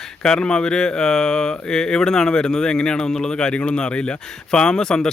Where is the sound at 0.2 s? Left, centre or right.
Centre.